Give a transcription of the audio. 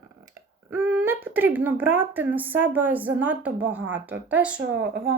Не потрібно брати на себе занадто багато. Те, що вам